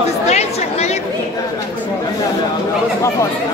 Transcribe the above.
تستاهلش حمايتكم.